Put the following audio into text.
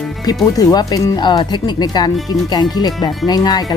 พี่ปูถือว่าเป็นเทคนิคในการกินแกงขี้เหล็กแบบง่ายๆกัน